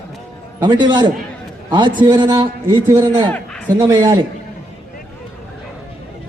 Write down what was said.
Committee వారు ఆ చివరన ఈ చివరన సున్నం వేయాలి.